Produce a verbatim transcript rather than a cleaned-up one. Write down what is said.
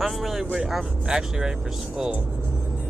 I'm really ready. I'm actually ready for school.